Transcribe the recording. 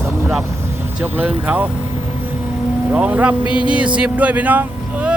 สำหรับเชื้อเพลิงเขา รองรับ B20 ด้วยพี่น้อง